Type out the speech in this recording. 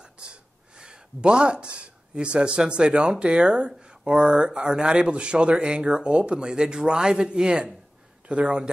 But, he says, since they don't dare or are not able to show their anger openly, they drive it in to their own